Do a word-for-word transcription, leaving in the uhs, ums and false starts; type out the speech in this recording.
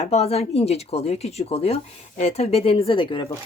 Bazen incecik oluyor, küçük oluyor. E, tabii bedeninize de göre bakıyor.